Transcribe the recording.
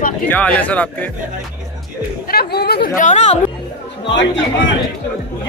क्या हाल है सर आपके? तेरा मुंह में घुस जाओ ना।